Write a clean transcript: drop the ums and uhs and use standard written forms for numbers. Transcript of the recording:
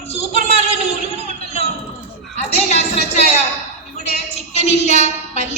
Super market മുഴുവനും ഉണ്ടല്ലോ. അതേ ലാസറച്ചായ, ഇവിടെ ചിക്കൻ ഇല്ല, മല്ലി.